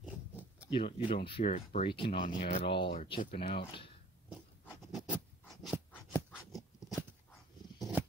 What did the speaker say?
You don't fear it breaking on you at all or chipping out.